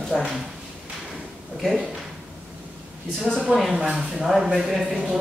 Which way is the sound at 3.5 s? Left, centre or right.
Centre.